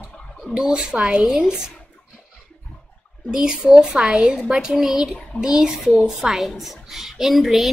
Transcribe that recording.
Those files, these four files, but you need these four files in